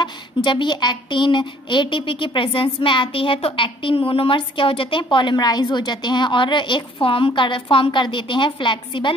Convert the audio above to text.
जब ये actin ATP की प्रेजेंस में आती है तो एक्टिन मोनोमर्स क्या हो जाते हैं, पॉलीमराइज हो जाते हैं और एक फॉर्म कर देते हैं फ्लेक्सिबल।